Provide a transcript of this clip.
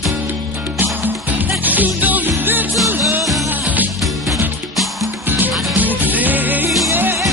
That you know little love. I know.